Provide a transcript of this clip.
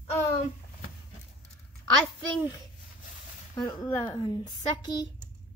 I think Seki.